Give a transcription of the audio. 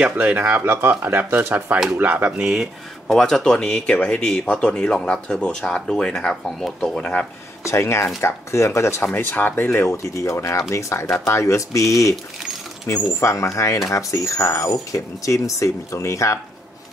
ยบเลยนะครับ แล้วก็อะแดปเตอร์ชาร์จไฟหรูหราแบบนี้ เพราะว่าเจ้าตัวนี้เก็บไว้ให้ดี เพราะตัวนี้รองรับ Turbo Charge ด้วยนะครับของ Moto นะครับ ใช้งานกับเครื่องก็จะทำให้ชาร์จได้เร็วทีเดียวนะครับ นี่สาย Data USB มีหูฟังมาให้นะครับ สีขาวเข็มจิ้มซิมอยู่ตรงนี้ครับ